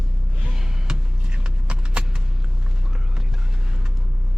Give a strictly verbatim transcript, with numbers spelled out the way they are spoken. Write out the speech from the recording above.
이거를 어디다.